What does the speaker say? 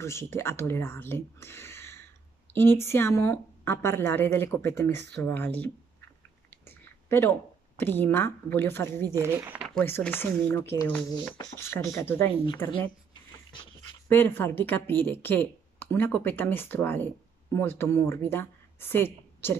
Riuscite a tollerarle. Iniziamo a parlare delle coppette mestruali. Però prima voglio farvi vedere questo disegnino che ho scaricato da internet per farvi capire che una coppetta mestruale molto morbida, se cercate